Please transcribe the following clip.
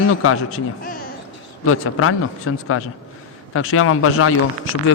Правильно кажу чи ні? Доця, правильно? Все скаже. Так що я вам бажаю, щоб ви.